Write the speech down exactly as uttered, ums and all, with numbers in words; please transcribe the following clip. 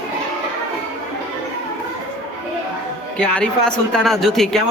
কে আরিফা সুলতানা জ্যোতি কেমন?